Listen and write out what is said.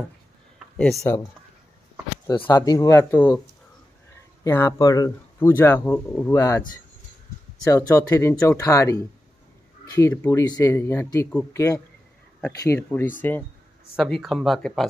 ये सब। तो शादी हुआ तो यहाँ पर पूजा हुआ आज चौथे दिन चौठारी, खीर पूरी से यहाँ टीक उक के खीर पूरी से सभी खम्भा के पास।